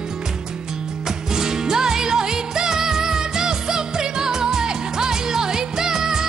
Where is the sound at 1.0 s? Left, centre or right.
Centre.